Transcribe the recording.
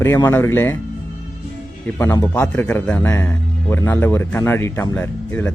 பிரியமானவர்களே, இப்போ நம்ம பார்த்துருக்கிறதான ஒரு நல்ல ஒரு கண்ணாடி டம்ளர். இதில்